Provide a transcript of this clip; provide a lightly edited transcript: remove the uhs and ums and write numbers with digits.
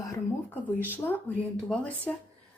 Грамовка вийшла, орієнтувалася.